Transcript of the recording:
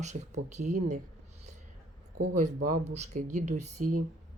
Ваших покійних, в когось бабушки, дідусі.